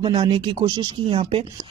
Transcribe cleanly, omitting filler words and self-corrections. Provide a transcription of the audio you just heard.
बनाने की कोशिश की यहाँ पे।